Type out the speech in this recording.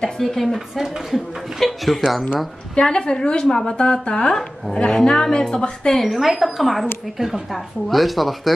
فيها كلمة سر. شو في عنا؟ في عنا فروج مع بطاطا. رح نعمل طبختين اليوم، هاي طبخة معروفة كلكم بتعرفوها. ليش طبختين؟